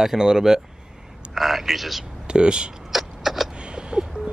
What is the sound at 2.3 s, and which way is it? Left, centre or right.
Speech, centre.